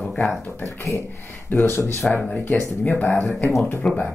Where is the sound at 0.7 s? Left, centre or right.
Left.